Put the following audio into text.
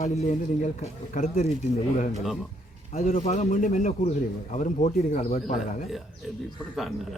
இல்லை என்று நீங்கள் கருத்து தெரிவித்த ஊடகங்களில். அது தொடர்பாக மீண்டும் என்ன கூறுகிறீர்கள்? அவரும் போட்டியிடுகிறார் வேட்பாளராக. இப்படித்தான்.